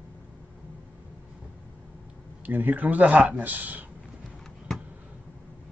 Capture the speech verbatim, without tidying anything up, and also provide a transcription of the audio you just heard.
And here comes the hotness.